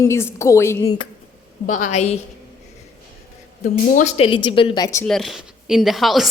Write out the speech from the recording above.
Is going. Bye. The most eligible bachelor in the house.